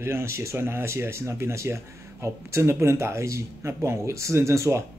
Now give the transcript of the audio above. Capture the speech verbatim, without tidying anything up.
像血栓啊那些啊，心脏病那些啊，好，真的不能打 A Z。那不然我是认真说啊。